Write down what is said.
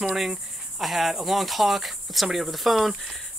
Morning, I had a long talk with somebody over the phone.